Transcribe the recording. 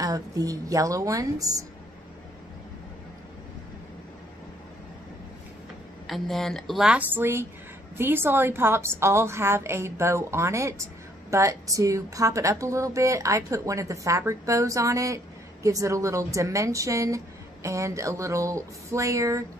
Of the yellow ones. And then lastly, these lollipops all have a bow on it, but to pop it up a little bit, I put one of the fabric bows on it. Gives it a little dimension and a little flair.